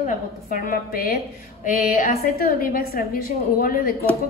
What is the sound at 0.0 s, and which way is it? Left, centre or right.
A woman's voice, left.